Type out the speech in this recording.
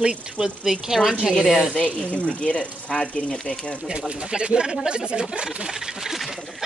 With the carry. Once you get out of that, you can forget it. It's hard getting it back in.